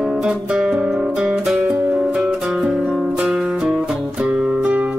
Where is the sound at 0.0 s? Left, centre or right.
Centre.